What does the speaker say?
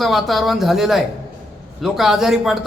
वातावरण झालेलं आहे. लोक आजारी पडतात.